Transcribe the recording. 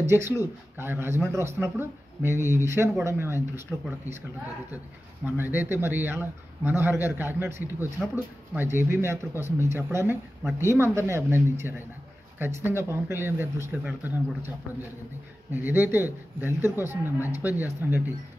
అధ్యక్షులు రాజమండ్రి వస్తున్నప్పుడు మేము ఈ విషయాన్ని కూడా మేము ఆయన దృష్టిలో కూడా తీసుకెళ్ళడం జరుగుతుంది. మొన్న ఏదైతే మరి అలా మనోహర్ గారు కాకినాడ సిటీకి వచ్చినప్పుడు మా జేబీ యాత్ర కోసం మేము చెప్పడాన్ని మా టీం అందరినీ అభినందించారు. ఆయన ఖచ్చితంగా పవన్ కళ్యాణ్ గారి దృష్టిలో పెడతానని కూడా చెప్పడం జరిగింది. మేము ఏదైతే దళితుల కోసం మేము మంచి పని చేస్తున్నాం కాబట్టి.